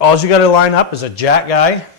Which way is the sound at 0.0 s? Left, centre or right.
Left.